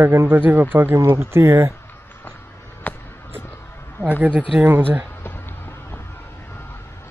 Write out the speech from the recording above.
गणपति बप्पा की मूर्ति है, आगे दिख रही है मुझे।